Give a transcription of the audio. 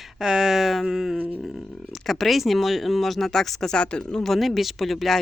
капризні, можна так сказати. Ну, вони більш полюбляють.